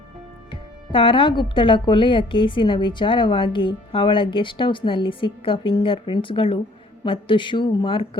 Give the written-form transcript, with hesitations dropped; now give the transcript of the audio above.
ತಾರಾಗುಪ್ತಳ ಕೊಲೆಯ ಕೇಸಿನ ವಿಚಾರವಾಗಿ ಅವಳ ಗೆಸ್ಟ್ ಹೌಸ್ನಲ್ಲಿ ಸಿಕ್ಕ ಫಿಂಗರ್ ಪ್ರಿಂಟ್ಸ್ಗಳು ಮತ್ತು ಶೂ ಮಾರ್ಕ್.